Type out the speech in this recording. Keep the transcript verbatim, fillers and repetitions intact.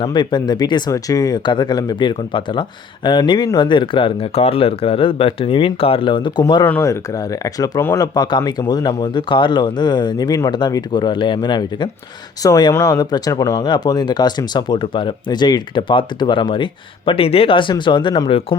நம்ம இப்போ இந்த பிடிஎஸை வச்சு கதை கிளம்பு எப்படி இருக்குன்னு பார்த்தலாம். நிவின் வந்து இருக்கிறாருங்க, காரில் இருக்கிறாரு. பட் நிவின் காரில் வந்து குமரனும் இருக்கிறாரு. ஆக்சுவலாக ப்ரொமோவில் பா காமிக்கும் போது நம்ம வந்து காரில் வந்து நிவின் மட்டும் தான் வீட்டுக்கு வருவார் இல்லையா, யமுனா வீட்டுக்கு. ஸோ யமுனா வந்து பிரச்சனை பண்ணுவாங்க. அப்போ வந்து இந்த காஸ்டியூம்ஸ் தான் போட்டிருப்பாரு விஜய் கிட்ட பார்த்துட்டு வர மாதிரி. பட் இதே காஸ்டியூம்ஸை வந்து நம்மளுடைய.